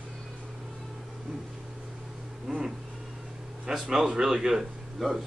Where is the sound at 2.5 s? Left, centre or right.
Centre.